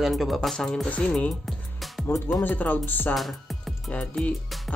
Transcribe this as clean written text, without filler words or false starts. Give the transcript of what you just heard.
Kalian coba pasangin ke sini, menurut gue masih terlalu besar. Jadi